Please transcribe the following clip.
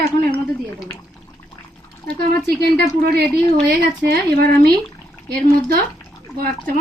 এখন এর মধ্যে দিয়ে দেবো। দেখো আমার চিকেনটা পুরো রেডি হয়ে গেছে। এবার আমি এর মধ্যে এক চামচ।